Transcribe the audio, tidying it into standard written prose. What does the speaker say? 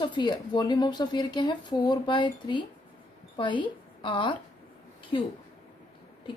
Sphere, volume of sphere क्या है, 4/3 पाई are cube, ठीक।